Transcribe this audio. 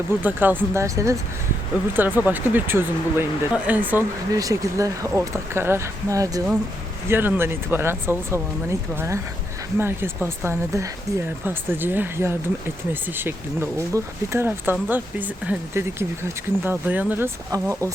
Burada kalsın derseniz öbür tarafa başka bir çözüm bulayım dedi. En son bir şekilde ortak karar Mercan'ın yarından itibaren, salı sabahından itibaren merkez pastanede diğer pastacıya yardım etmesi şeklinde oldu. Bir taraftan da biz hani dedik ki birkaç gün daha dayanırız ama o